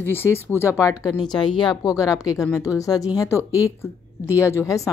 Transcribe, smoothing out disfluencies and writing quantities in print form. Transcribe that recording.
विशेष पूजा पाठ करनी चाहिए आपको। अगर आपके घर में तुलसा जी हैं तो एक दिया जो है।